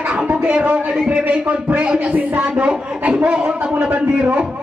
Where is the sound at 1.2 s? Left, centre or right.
Right.